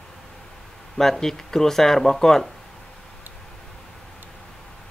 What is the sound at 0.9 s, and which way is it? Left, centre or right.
Speech, centre.